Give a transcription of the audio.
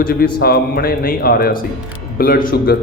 کجھ وی سامنے نہیں آ رہیا سی۔ Blood sugar.